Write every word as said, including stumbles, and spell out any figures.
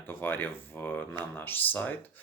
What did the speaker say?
Товарів на наш сайт.